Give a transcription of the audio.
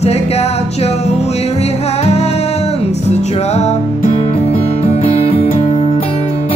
Take out your weary hands to drop.